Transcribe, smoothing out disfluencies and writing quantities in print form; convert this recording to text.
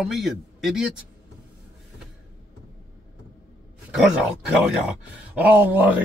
Me, you idiot. 'Cause I'll kill you. I'll bloody